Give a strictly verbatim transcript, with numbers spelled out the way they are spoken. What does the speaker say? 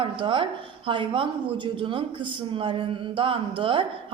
Hayvan vücudunun kısımlarındandır.